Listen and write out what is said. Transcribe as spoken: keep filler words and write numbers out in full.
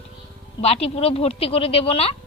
বাটি পুরো ভর্তি করে দেব না।